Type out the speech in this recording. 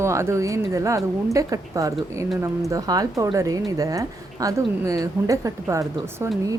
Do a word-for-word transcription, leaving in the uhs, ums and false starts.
ಅದು ಏನಿದೆಲ್ಲ ಅದು ಉಂಡೆ ಕಟ್ಟಬಾರ್ದು. ಏನು ನಮ್ಮದು ಹಾಲು ಪೌಡರ್ ಏನಿದೆ ಅದು ಉಂಡೆ ಕಟ್ಟಬಾರ್ದು. So neat.